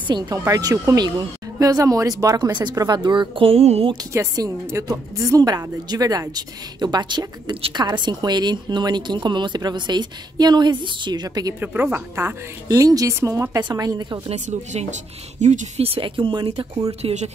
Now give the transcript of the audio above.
Sim, então partiu comigo. Meus amores, bora começar esse provador com um look que, assim, eu tô deslumbrada, de verdade. Eu bati de cara, assim, com ele no manequim, como eu mostrei pra vocês, e eu não resisti, eu já peguei pra eu provar, tá? Lindíssima, uma peça mais linda que a outra nesse look, gente. E o difícil é que o manequim tá curto e eu já